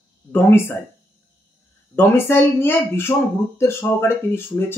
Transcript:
Domicile নিয়ে ভীষণ গুরুত্বের সহকারে তিনি শুনেছেন।